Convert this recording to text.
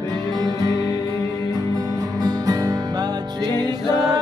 Believe. But Jesus.